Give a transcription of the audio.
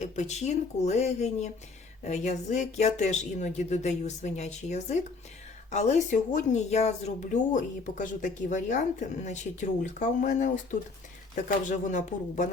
Печінку, легені, язик. Я теж іноді додаю свинячий язик. Але сьогодні я зроблю і покажу такий варіант. Значить, рулька у мене ось тут така вже вона порубана.